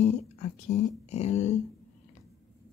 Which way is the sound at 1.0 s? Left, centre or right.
Left.